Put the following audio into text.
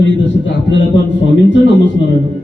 तसं आपल्याला पण स्वामींचं नामस्मरण.